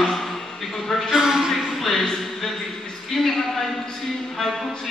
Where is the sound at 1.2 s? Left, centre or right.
Centre.